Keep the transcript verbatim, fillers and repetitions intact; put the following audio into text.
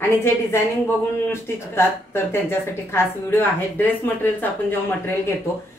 आणि जे डिझायनिंग बघून स्टिच करतात तर त्यांच्यासाठी खास व्हिडिओ आहे. ड्रेस मटेरियलचं आपण जेव्हा मटेरियल घेतो.